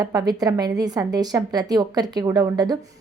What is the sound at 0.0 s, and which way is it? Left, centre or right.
A woman's voice, centre.